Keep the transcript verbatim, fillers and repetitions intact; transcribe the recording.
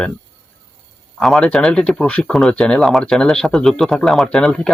আমার এই চ্যানেলটি একটি প্রশিক্ষণের চ্যানেল। আমার চ্যানেলের সাথে যুক্ত থাকলে আমার চ্যানেল থেকে।